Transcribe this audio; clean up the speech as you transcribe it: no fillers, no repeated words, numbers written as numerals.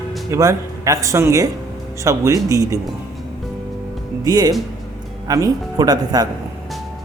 এবার একসঙ্গে সবগুলি দিয়ে দেব, দিয়ে আমি ফোটাতে থাকবো।